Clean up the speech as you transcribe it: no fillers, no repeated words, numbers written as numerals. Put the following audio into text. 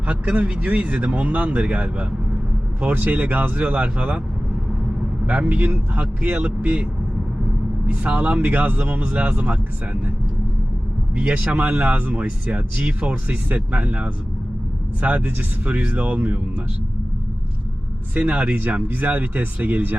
Hakkı'nın videoyu izledim, ondandır galiba. Porsche ile gazlıyorlar falan. Ben bir gün Hakkı'yı alıp bir sağlam bir gazlamamız lazım Hakkı senle. Bir yaşaman lazım o hissiyat. G-Force'u hissetmen lazım. Sadece 0 yüzle olmuyor bunlar. Seni arayacağım. Güzel bir testle geleceğim.